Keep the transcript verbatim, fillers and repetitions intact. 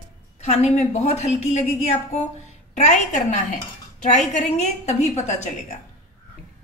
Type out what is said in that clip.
खाने में बहुत हल्की लगेगी आपको। ट्राई करना है, ट्राई करेंगे तभी पता चलेगा।